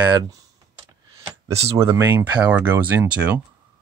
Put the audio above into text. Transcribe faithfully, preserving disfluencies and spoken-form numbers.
This is where the main power goes into.